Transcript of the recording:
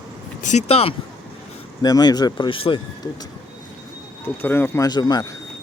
Всі там, де ми вже пройшли. Тут ринок майже вмер.